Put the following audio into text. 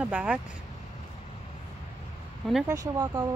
The back. I wonder if I should walk all the